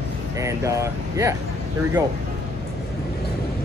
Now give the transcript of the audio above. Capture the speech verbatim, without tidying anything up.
And uh, yeah, here we go.